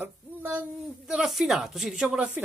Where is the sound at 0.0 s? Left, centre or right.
Right.